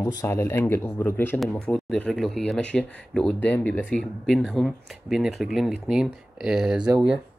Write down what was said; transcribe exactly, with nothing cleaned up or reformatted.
بنبص على ال angle of progression. المفروض الرجل وهي ماشية لقدام بيبقى فيه بينهم، بين الرجلين الاتنين آه زاوية.